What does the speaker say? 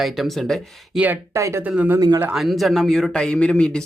Items ഉണ്ട്. ഈ 8 ഐറ്റത്തിൽ നിന്ന് നിങ്ങൾ 5 എണ്ണം ഈ ഒരു ടൈമിലും ഈ